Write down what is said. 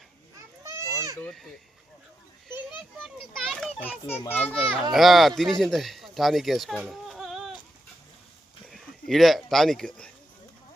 తినేసిన టానిక్ వేసుకోవాలి. ఈడే టానిక్.